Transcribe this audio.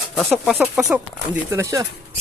Pasok, pasok, pasok. Andito na siya.